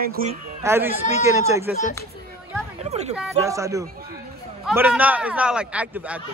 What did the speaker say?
Queen, as we speak it into existence. Yes, I do. But it's not like active.